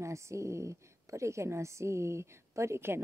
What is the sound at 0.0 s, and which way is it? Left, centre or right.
A woman's voice, right.